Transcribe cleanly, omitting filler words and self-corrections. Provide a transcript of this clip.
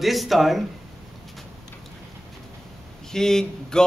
This time, he